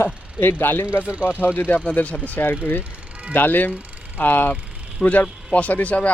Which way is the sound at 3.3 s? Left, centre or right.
Left.